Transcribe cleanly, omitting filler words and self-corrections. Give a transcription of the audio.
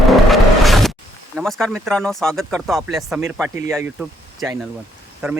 नमस्कार मित्रांनो, स्वागत करतो आपल्या समीर पाटील या यूट्यूब चॅनलवर. तर.